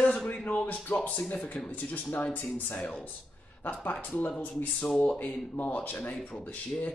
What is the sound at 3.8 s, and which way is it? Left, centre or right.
Speech, left.